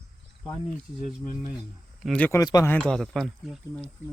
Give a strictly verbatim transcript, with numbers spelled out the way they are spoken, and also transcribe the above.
पाण्याची जजमेंट नाही ना. म्हणजे कोणीच पण आहे तो हातात पण. एक नाही.